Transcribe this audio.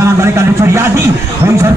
Balikan di Suryadi.